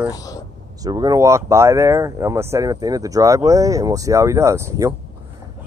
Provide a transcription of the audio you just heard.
So we're gonna walk by there, and I'm gonna set him at the end of the driveway, and we'll see how he does. Heel.